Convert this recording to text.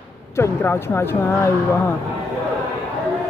ចេញក្រៅឆ្ងាយឆ្ងាយបាទ។